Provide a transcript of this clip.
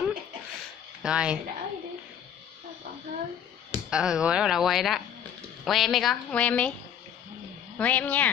Rồi. Rồi bắt đầu quay đó. Quay em đi con, quay em đi. Quay em nha.